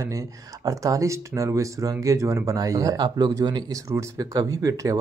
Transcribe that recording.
48 tunnel व सुरंगें जो है बनाई है। आप लोग जो है इस रूट्स पे कभी भी ट्रेवल।